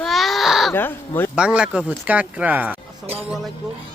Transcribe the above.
এটা বাংলা কফুত কাকড়া। আসসালামু আলাইকুম।